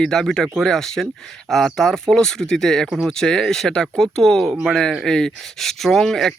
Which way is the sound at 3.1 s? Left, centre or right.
Centre.